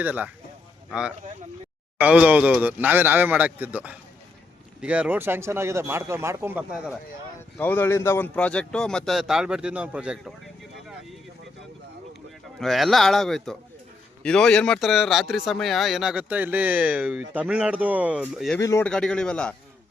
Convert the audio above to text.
ಇದೆಲ್ಲ. ಹೌದು ಹೌದು ಹೌದು, ನಾವೇ ನಾವೇ ಮಾಡಾಕ್ತಿದ್ದು. ಈಗ ರೋಡ್ ಸ್ಯಾಂಕ್ಷನ್ ಆಗಿದೆ, ಮಾಡ್ಕೊಂಡು ಬರ್ತಾ ಇದ್ದಾರೆ. ಕೌದಳ್ಳಿಯಿಂದ ಒಂದು ಪ್ರಾಜೆಕ್ಟು ಮತ್ತು ತಾಳ್ಬೆಟ್ಟದಿಂದ ಒಂದು ಪ್ರಾಜೆಕ್ಟು. ಎಲ್ಲ ಹಾಳಾಗೋಯ್ತು. ಇದು ಏನು ಮಾಡ್ತಾರೆ, ರಾತ್ರಿ ಸಮಯ ಏನಾಗುತ್ತೆ, ಇಲ್ಲಿ ತಮಿಳ್ನಾಡ್ದು ಹೆವಿ ಲೋಡ್ ಗಾಡಿಗಳಿವೆಲ್ಲ.